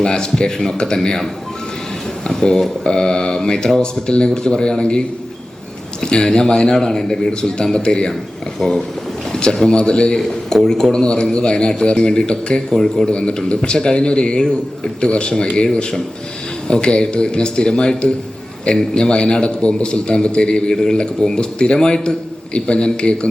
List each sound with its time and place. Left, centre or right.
0.0 s speech: centre
2.8 s a man's voice: centre
9.3 s a man's voice: centre